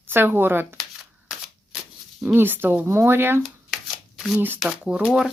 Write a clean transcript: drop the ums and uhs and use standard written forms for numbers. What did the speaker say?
Це город, місто в моря, місто курорт.